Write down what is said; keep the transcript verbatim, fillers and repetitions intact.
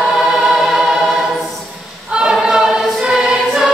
Our God is reigns.